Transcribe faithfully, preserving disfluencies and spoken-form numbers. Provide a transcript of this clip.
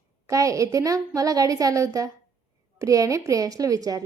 काय येते ना मला गाडी चालवता? प्रियाने प्रियांशला विचारले.